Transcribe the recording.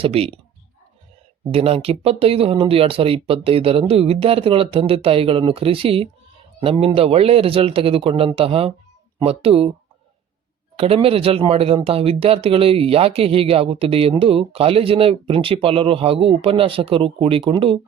ಸಭೆ ದಿನಾಂಕ 25-11-2025ರಂದು ವಿದ್ಯಾರ್ಥಿಗಳ ತಂದೆ ತಾಯಿಗಳನ್ನು ಕರೆಸಿ, ನಮ್ಮಿಂದ ಒಳ್ಳೆಯ ರಿಸಲ್ಟ್ ತೆಗೆದುಕೊಂಡಂತಹ ಮತ್ತು ಕಡಿಮೆ ರಿಸಲ್ಟ್ ಮಾಡಿದಂತಹ ವಿದ್ಯಾರ್ಥಿಗಳು ಯಾಕೆ ಹೀಗೆ ಆಗುತ್ತಿದೆ ಎಂದು ಕಾಲೇಜಿನ ಪ್ರಿನ್ಸಿಪಾಲರು ಹಾಗೂ ಉಪನ್ಯಾಸಕರು ಕೂಡಿಕೊಂಡು.